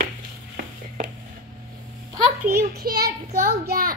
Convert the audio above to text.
Puppy, you can't go yet.